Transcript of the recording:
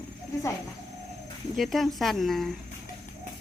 อยู่ใส่ละ อยู่เทิงสั้นนะ